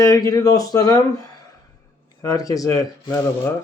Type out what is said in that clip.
Sevgili dostlarım, herkese merhaba.